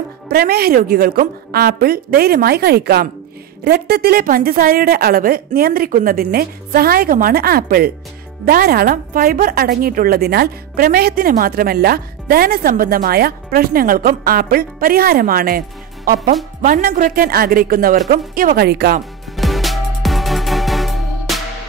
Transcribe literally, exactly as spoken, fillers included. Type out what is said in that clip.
പ്രമേഹ രോഗികൾക്കും ആപ്പിൾ ധൈര്യമായി കഴിക്കാം. രക്തത്തിലെ പഞ്ചസാരയുടെ അളവ് നിയന്ത്രിക്കുന്നതിന് സഹായകമാണ് ആപ്പിൾ. ധാരാളം ഫൈബർ അടങ്ങിയിട്ടുള്ളതിനാൽ പ്രമേഹത്തിന് മാത്രമല്ല ദഹന സംബന്ധമായ പ്രശ്നങ്ങൾക്കും ആപ്പിൾ പരിഹാരമാണ്. ഒപ്പം വണ്ണം കുറയ്ക്കാൻ ആഗ്രഹിക്കുന്നവർക്കും ഇവ കഴിക്കാം.